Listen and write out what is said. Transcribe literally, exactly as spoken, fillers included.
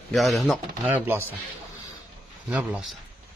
قاعد هنا، هاي بلاصة، هنا بلاصة.